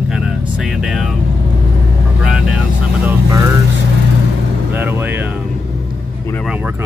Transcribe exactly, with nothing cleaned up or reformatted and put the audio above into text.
Kind of sand down or grind down some of those burrs. That way, um, whenever I'm working